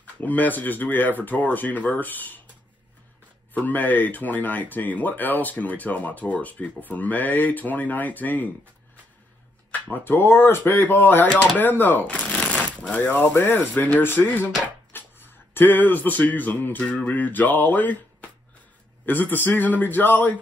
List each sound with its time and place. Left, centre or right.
0.0 s speech: centre
3.5 s speech: left
9.7 s speech: left